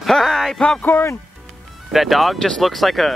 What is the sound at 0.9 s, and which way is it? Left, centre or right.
Speech, left.